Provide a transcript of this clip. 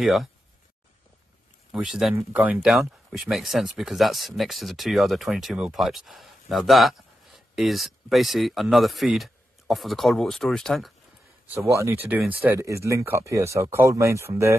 Here, which is then going down, which makes sense because that's next to the two other 22mm pipes. Now that is basically another feed off of the cold water storage tank. So what I need to do instead is link up here. So cold mains from there.